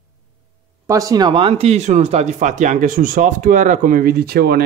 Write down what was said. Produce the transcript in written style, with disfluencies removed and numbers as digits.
Passi in avanti sono stati fatti anche sul software, come vi dicevo.